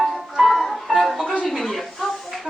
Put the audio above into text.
Кап, кап. Покажіть мені як. Кап, кап.